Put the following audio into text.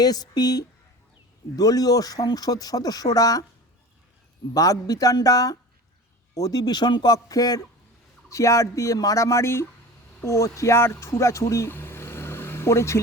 SP দলীয় সংসদ সদস্যরা বাগবিতণ্ডা, অধিবেশন কক্ষের চেয়ার দিয়ে মারামারি ও চেয়ার ছুড়াছুড়ি করেছিলেন।